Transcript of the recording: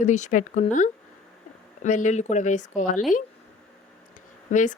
తీసి పెట్టుకున్న వెల్లుల్లి కూడా వేసుకోవాలి.